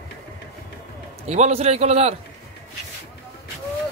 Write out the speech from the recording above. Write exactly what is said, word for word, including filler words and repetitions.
ইকবাল হোসেন, এই কলে ধর।